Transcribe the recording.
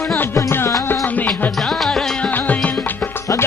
دنيا ۾ هزار آهن.